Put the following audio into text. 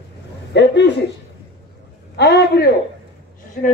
Επίσης, αύριο στη